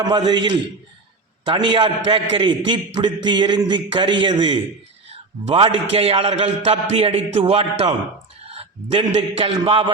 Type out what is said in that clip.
மதுரையில் தனியார் பேக்கரி தீப்பிடித்து எரிந்து கரியது. வாடிக்கையாளர்கள் தப்பி அடித்து ஓட்டம். திண்டுக்கல் மாவட்டம்.